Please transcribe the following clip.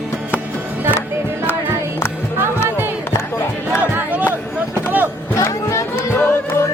দাঁতের লড়াই, আমাদের দাঁতের লড়াই।